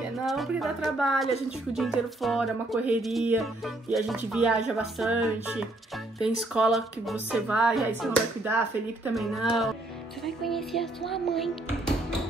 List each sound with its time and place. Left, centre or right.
0.2 s music: centre